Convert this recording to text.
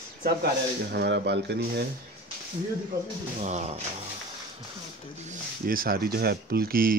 सब खा रहे हैं। ये हमारा बालकनी है। ये सारी जो है एप्पल की।